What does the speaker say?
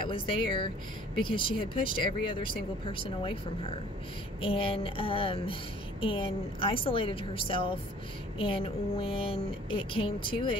Was there because she had pushed every other single person away from her and isolated herself. And when it came to it,